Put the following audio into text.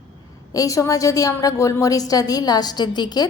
এই সময় যদি আমরা গোলমরিচটা দিই লাস্টের দিকে,